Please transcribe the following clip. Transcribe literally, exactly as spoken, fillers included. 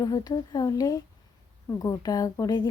হতো তাহলে গোটা করে।